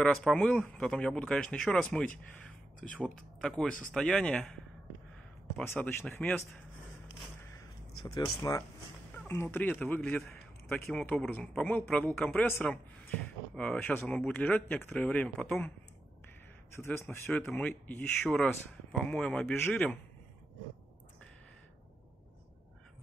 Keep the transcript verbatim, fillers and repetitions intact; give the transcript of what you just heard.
Раз помыл, потом я буду, конечно, еще раз мыть. То есть вот такое состояние посадочных мест. Соответственно, внутри это выглядит таким вот образом. Помыл, продул компрессором. Сейчас оно будет лежать некоторое время, потом, соответственно, все это мы еще раз помоем, обезжирим.